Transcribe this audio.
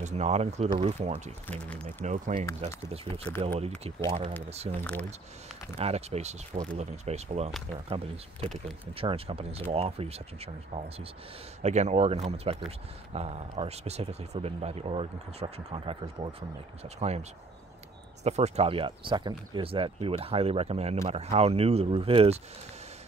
Does not include a roof warranty, meaning we make no claims as to this roof's ability to keep water out of the ceiling voids and attic spaces for the living space below. There are companies, typically insurance companies, that will offer you such insurance policies. Again, Oregon home inspectors are specifically forbidden by the Oregon Construction Contractors Board from making such claims. It's the first caveat. Second is that we would highly recommend, no matter how new the roof is,